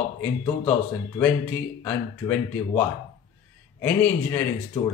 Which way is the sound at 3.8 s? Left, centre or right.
Centre.